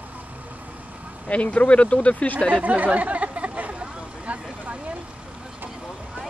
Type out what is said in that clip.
Er hängt dran wie der tote Fisch, tät ich jetzt mal sagen.